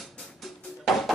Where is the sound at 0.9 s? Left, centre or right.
Centre.